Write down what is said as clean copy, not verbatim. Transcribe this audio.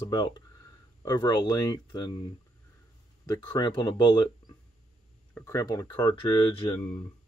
About overall length and the crimp on a bullet, a crimp on a cartridge, and